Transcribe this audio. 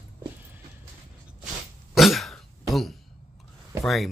Boom. Frame.